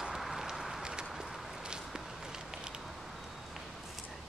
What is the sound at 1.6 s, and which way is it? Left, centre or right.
Walk, right.